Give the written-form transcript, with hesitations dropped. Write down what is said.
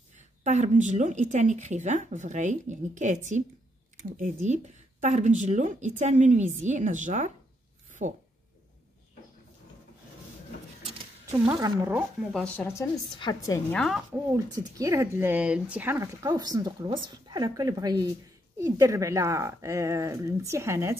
طاهر بن جلون est un écrivain، vrai، يعني كاتب أو أديب. طاهر بن جلون est un menuisier، نجار، faux. ثم غنمروا مباشرة للصفحه الثانية. والتذكير، هذا الامتحان غتلقاوه في صندوق الوصف، بحال هكا اللي بغى يتدرب على الامتحانات.